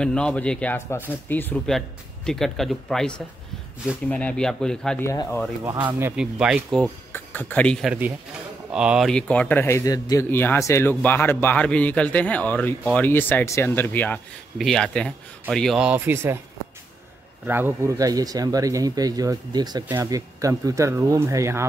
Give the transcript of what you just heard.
9 बजे के आसपास में 30 रुपया टिकट का जो प्राइस है, जो कि मैंने अभी आपको दिखा दिया है। और वहाँ हमने अपनी बाइक को खड़ी कर दी है। और ये क्वार्टर है, इधर यहाँ से लोग बाहर भी निकलते हैं और इस साइड से अंदर भी आते हैं। और ये ऑफिस है राघोपुर का, ये चैम्बर है। यहीं पे जो है देख सकते हैं आप, ये कंप्यूटर रूम है।